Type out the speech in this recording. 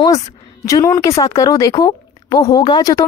जुनून के साथ करो, देखो वो होगा जो तुम।